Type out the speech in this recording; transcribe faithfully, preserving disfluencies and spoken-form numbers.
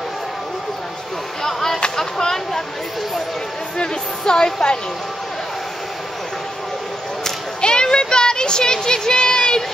Yeah, I, I can't have missed this. This is gonna be so funny. Everybody shoot Eugene!